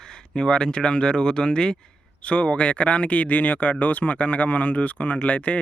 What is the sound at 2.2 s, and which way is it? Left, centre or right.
Speech, left.